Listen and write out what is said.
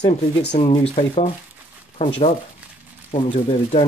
Simply get some newspaper, crunch it up, form into a bit of a